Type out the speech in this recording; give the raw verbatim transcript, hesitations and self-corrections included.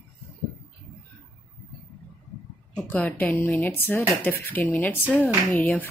ఒక ten minutes లేకపోతే fifteen minutes medium.